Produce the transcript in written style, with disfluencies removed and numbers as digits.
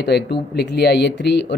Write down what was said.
तो एक 2 लिख लिया, ये 3 और।